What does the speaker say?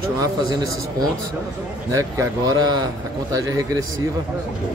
Continuar fazendo esses pontos, né? Porque agora a contagem é regressiva.